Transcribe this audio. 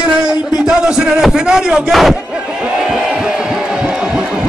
¿Invitados en el escenario o qué?